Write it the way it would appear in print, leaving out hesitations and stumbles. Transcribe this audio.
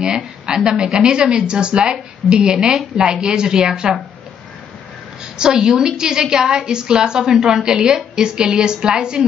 And the mechanism is just like DNA ligase reaction. So unique चीजें क्या है इस class of intron के लिए, इसके लिए स्प्लाइसिंग।